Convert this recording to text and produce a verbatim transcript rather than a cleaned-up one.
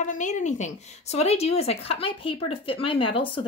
Haven't made anything. So what I do is I cut my paper to fit my metal so that